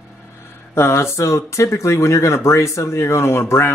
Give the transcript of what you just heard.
So typically when you're going to braise something, you're going to want to brown.